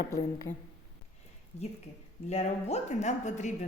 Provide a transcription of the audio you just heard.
Краплинки. Дітки, для роботи нам потрібен